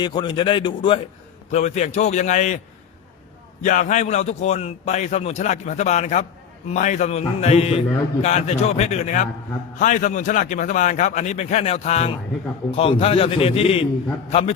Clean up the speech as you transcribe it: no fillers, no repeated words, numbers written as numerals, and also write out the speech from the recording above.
คนอื่นจะได้ดูด้วยเผื่อไปเสี่ยงโชคยังไง อยากให้พวกเราทุกคนไปสนับสนุนฉลากกินแบ่งรัฐบาลนะครับ ไม่สนับสนุนในการเสี่ยงโชคประเภทอื่นนะครับ ให้สนับสนุนฉลากกินแบ่งรัฐบาลครับ อันนี้เป็นแค่แนวทาง ของท่านอาจารย์เนที่ทำพิ